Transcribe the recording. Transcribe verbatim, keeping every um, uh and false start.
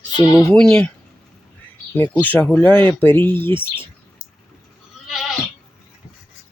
Сулугуні. Мікуша гуляє, пирій їсть.